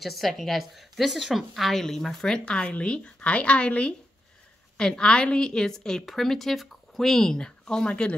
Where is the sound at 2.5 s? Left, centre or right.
Left.